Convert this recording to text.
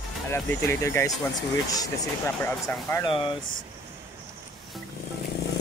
I'll update you later guys once we reach the city proper of San Carlos.